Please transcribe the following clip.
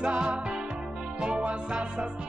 Com as asas.